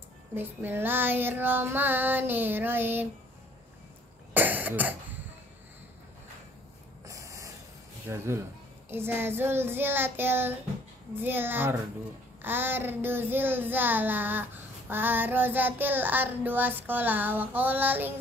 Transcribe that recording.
Bismillahirrahmanirrahim. Zul. Iza zulzilatil ardu zilzala wa akhrajatil ardu asqalaha wa qala.